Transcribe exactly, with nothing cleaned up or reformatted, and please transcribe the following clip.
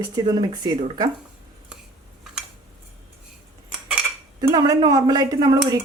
Just ഇതൊന്ന് mix ചെയ്ത് കൊടുക്കാം. ഇത് നമ്മൾ നോർമലായിട്ട് നമ്മൾ ഒരു